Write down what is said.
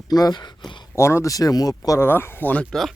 আপনার অন্য দেশে মুভ করাটা অনেকটা।